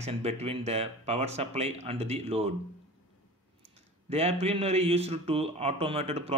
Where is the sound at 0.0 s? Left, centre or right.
Centre.